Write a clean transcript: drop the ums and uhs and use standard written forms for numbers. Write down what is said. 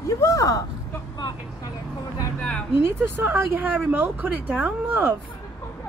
You what? Doc Martens selling, coming down now. You need to sort out your hairy mole, cut it down, love.